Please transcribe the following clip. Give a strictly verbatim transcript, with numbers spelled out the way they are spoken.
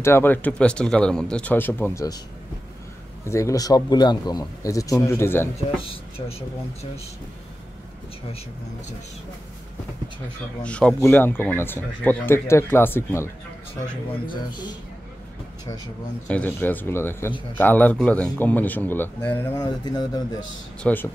এটা আবার একটু পেস্টেল কালারের মধ্যে ছয়শো পঞ্চাশ। এই যে এগুলো সবগুলো আনকমন। এই যে চুনরি ডিজাইন, ছয়শো পঞ্চাশ, ছয়শো পঞ্চাশ, ছয়শো পঞ্চাশ, সবগুলো আনকমন আছে, প্রত্যেকটা ক্লাসিক মাল। ছয়শো পঞ্চাশ, ছয়শো পঞ্চাশ। এই যে ড্রেসগুলো দেখেন, কালারগুলো দেখেন, কম্বিনেশনগুলো দেখেন, এটা মানে তিন হাজার টাকা দেশ। ছয়শো।